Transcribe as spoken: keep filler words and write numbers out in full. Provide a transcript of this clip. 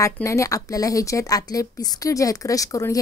लाटण्याने आपल्याला हे जे आहेत आतले बिस्किट जे आहेत क्रश करून घ्यायचे.